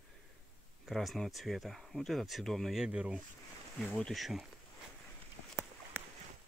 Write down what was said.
Красного цвета. Вот этот съедобный я беру. И вот еще.